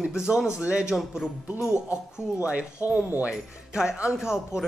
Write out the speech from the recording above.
Ni bezonas leĝon por bluokulaj homoj kaj ankaŭ por